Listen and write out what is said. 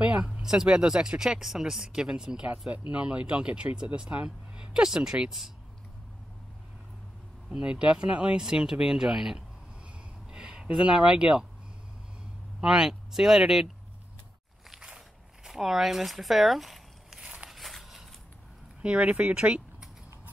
But yeah, since we had those extra chicks, I'm just giving some cats that normally don't get treats at this time just some treats. And they definitely seem to be enjoying it. Isn't that right, Gil? Alright, see you later, dude. Alright, Mr. Pharaoh. Are you ready for your treat?